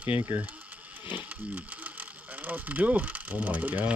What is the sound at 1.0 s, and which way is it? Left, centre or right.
Ratchet, right.